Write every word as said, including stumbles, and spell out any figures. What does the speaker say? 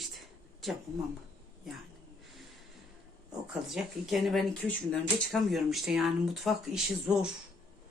İşte camı mamı yani. O kalacak. Gene ben iki üç günden önce çıkamıyorum işte yani mutfak işi zor.